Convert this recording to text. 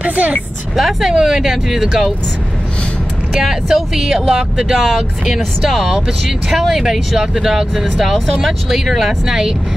Possessed. Last night when we went down to do the goats, Sophie locked the dogs in a stall, but she didn't tell anybody she locked the dogs in the stall. So much later last night,